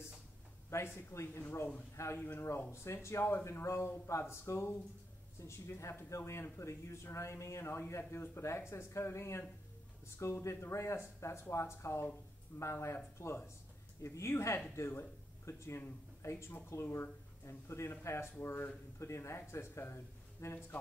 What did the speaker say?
Basically enrollment, how you enroll. Since y'all have enrolled by the school, since you didn't have to go in and put a username in, all you had to do is put access code in, the school did the rest. That's why it's called MyLabsPlus. If you had to do it, put in H. McClure and put in a password and put in an access code, then it's called.